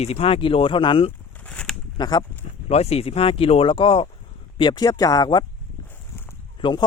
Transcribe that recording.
145 กิโลเท่านั้น นะครับ 145 กิโลแล้วก็เปรียบเทียบจากวัดหลวงพ่อ